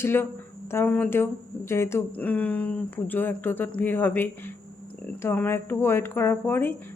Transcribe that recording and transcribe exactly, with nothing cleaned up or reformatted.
ছিল, তার মধ্যেও যেহেতু পুজো, একটু তো ভিড় হবেই। তো আমরা একটু ওয়েট করার পরই।